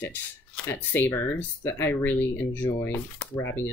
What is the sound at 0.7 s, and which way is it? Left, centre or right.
Speech, left.